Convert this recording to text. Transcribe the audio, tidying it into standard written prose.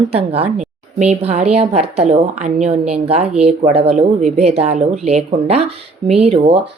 మీ భార్యాభర్తలు అన్యోన్యంగా ఏ గొడవలు విభేదాలు లేకుండా మీరు.